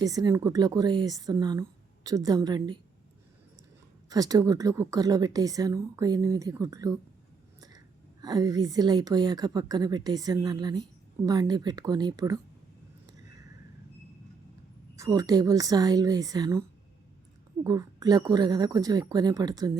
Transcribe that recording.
చేసి నేను గుడ్ల కూర చేస్తున్నాను, చూద్దాం రండి. ఫస్ట్ గుడ్లు కుక్కర్లో పెట్టేశాను, ఒక 8 గుడ్లు. అవి విజిల్ అయిపోయాక పక్కన పెట్టేసాను. దానిలోని బాండి పెట్టుకొని ఇప్పుడు 4 టేబుల్స్ ఆయిల్ వేసాను. గుడ్ల కూర కదా, కొంచెం ఎక్కువనే పడుతుంది.